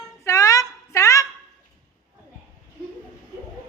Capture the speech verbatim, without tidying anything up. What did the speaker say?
สองสาม